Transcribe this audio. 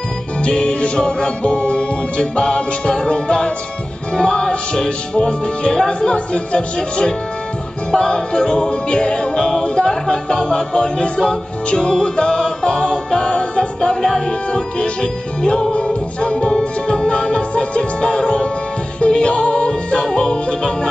Дирижера будет бабушка ругать. Маршиш в воздухе разносится вжик-вжик. По трубе удар, как колокольный звон. Чудо-палка заставляет звуки жить. Льется музыка на нас со всех сторон. Льется музыка.